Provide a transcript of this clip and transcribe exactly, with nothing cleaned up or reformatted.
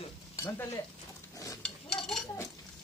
ಬಂತಲ್ಲೇ.